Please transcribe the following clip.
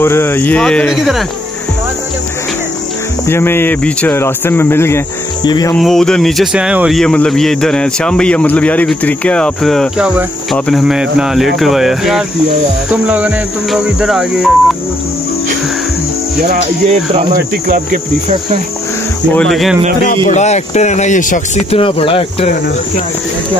और ये हमें ये बीच रास्ते में मिल गए, ये भी हम वो उधर नीचे से आए और ये मतलब ये इधर हैं। श्याम भैया मतलब यार ये कोई तरीका है आप, क्या हुआ है? आपने हमें इतना लेट करवाया यार। तुम लोग इधर आ गए यार। ये ड्रामेटिक क्लब के प्रीफेक्ट हैं और लेकिन इतना बड़ा एक्टर है ना ये शख्स, इतना बड़ा एक्टर है ना। क्या?